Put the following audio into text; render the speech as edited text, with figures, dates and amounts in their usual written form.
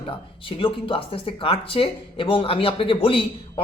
সেগুলো কিন্তু আস্তে আস্তে কাটছে। এবং আমি আপনাকে বলি,